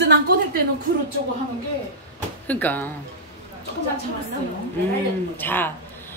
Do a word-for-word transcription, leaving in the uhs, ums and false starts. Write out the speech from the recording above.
난 꺼낼 때는 그릇 쪼고 하는 게 그러니까. 조금만 참았어요. 음, 자.